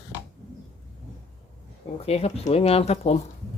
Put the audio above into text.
โอเคครับสวยงามครับผม